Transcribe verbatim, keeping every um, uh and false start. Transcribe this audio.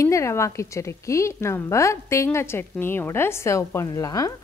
இந்த ரவா கிச்சடிக்கு நம்ம தேங்காய் சட்னியோட சர்வ் பண்ணலாம்.